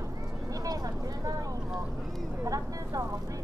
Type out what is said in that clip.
2名の救難員をパラシュートを用い。